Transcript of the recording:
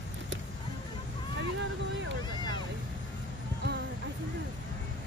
Have you had a goalie or is that Callie? I think that.